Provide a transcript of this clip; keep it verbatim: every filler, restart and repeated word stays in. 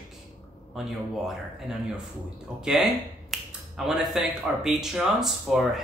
On your water and on your food, okay? I want to thank our Patreons for